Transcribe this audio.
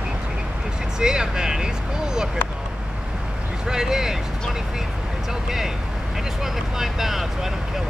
You should see him, man. He's cool looking, though. He's right here. He's 20 feet from me. It's okay. I just want him to climb down so I don't kill him.